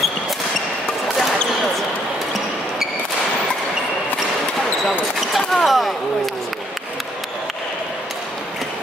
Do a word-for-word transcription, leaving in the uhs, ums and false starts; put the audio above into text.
这还真有用。他知道我会会。